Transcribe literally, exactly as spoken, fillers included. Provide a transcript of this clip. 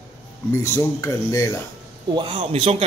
Mi son candela. Wow, mi son.